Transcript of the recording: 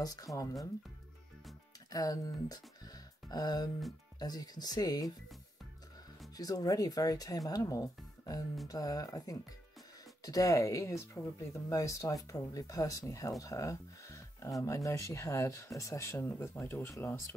Calm them. And as you can see, she's already a very tame animal, and I think today is probably the most I've probably personally held her. I know she had a session with my daughter last